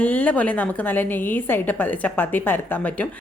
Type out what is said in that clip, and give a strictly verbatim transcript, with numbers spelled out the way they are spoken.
നല്ലപോലെ നമുക്ക് നല്ല നൈസായിട്ട് ചപ്പാത്തി പരത്താൻ പറ്റും.